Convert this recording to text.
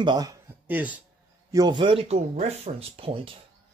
Is your vertical reference point.